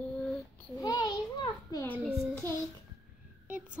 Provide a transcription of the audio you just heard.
Hey, it's not fair, Miss Cake. It's